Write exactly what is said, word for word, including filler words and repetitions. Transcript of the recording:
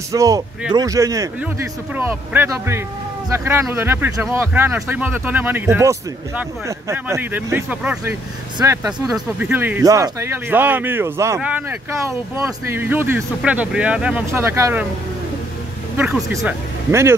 Druženje. Ljudi su prvo predobri, za hranu da ne pričam, ova hrana što ima ovde to nema nigde. U Bosni. Tako je, nema nigde. Mi smo prošli sveta, svuda smo bili, ja, svašta jeli. Znam, Mio, znam. Hrane kao u Bosni, ljudi su predobri, ja nemam šta da kažem, vrhunski sve. Meni je